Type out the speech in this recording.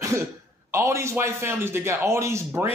All these white families that got all these brand